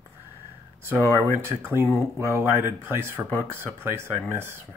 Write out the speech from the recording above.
So I went to clean, well-lighted place for books, a place I miss.